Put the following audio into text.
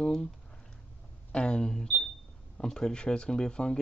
And I'm pretty sure it's gonna be a fun game.